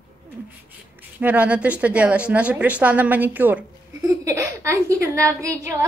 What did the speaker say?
Мирона, ты что делаешь? Она же пришла на маникюр. А не на прическу.